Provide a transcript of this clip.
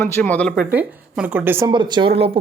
నుంచి మొదలుపెట్టి మనకు డిసెంబర్ చివరిలోపు.